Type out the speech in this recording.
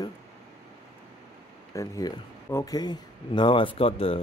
and here. Okay, now I've got the